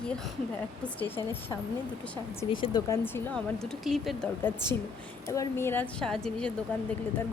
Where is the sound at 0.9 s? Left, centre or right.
Centre.